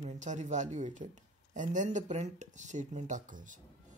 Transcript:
Are evaluated and then the print statement occurs.